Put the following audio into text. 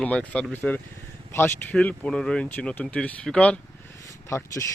Mic সার্ভিসের first feel 15 ইঞ্চি নতুন 30 speaker থাকছে।